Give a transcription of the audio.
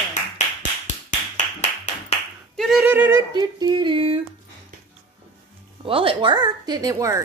Well, it worked, didn't it work?